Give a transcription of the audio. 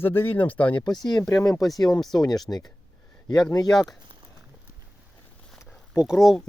В задовільному стані посіємо прямим посівом соняшник. Як не як, покров.